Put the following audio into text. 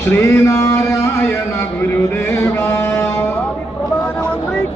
Sreenarayana Gurudeva.